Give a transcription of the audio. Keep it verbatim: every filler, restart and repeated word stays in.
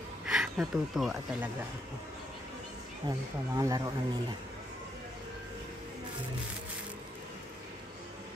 Natutuwa talaga ako. Ayan po, mga laruan nila.